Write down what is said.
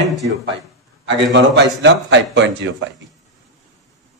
05। আগের বারও পাইছিলাম 5.05।